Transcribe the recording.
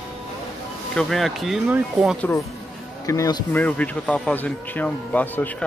Que eu venho aqui e não encontro, que nem os primeiros vídeos que eu tava fazendo, que tinha bastante.